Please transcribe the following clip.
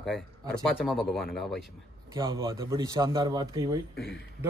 है और पांचवा भगवान का भाई इसमें। क्या बात है, बड़ी शानदार बात कही भाई।